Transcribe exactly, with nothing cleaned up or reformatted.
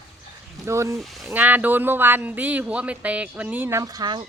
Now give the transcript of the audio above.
โดนงาโดนเมื่อวานดีหัวไม่แตกวันนี้น้ำค้าง